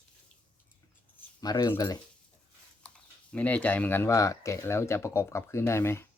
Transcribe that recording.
มาเริ่มกันเลย ไม่แน่ใจเหมือนกันว่าแกะแล้วจะประกอบกลับคืนได้ไหม